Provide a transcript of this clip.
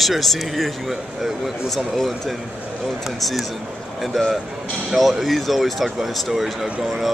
Sure, senior year he was on the 0-10 season, and he's always talked about his stories, growing up.